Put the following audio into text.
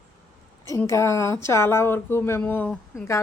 ఇంకా చాలా వరకు మేము ఇంకా.